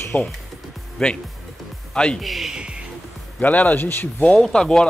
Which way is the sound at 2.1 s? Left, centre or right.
Centre.